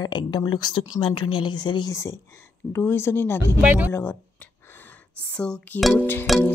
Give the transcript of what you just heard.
একদম লুকছটো কিমান ধুনীয়া লাগিছে দেখিছে। দুইজনী নাতিনী মোৰ লগত, চ' কিউট।